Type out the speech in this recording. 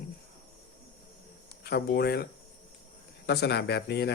คาบูใน ลักษณะแบบนี้นะ